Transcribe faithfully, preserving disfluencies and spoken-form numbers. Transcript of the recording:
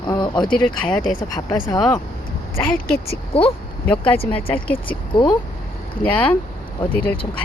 어, 어디를 가야 돼서 바빠서 짧게 찍고 몇 가지만 짧게 찍고 그냥 어디를 좀 가.